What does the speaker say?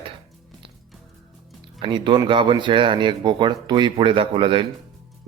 आणि दोन गाभण शेळ्या आणि एक बोकड, तोही पुढे दाखवला जाईल.